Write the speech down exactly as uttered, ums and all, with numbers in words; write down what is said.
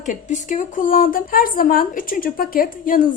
Paket bisküvi kullandım. Her zaman üçüncü paket yanınızda.